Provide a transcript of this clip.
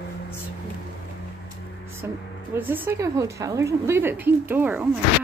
Was this like a hotel or something? Look at that pink door. Oh my god.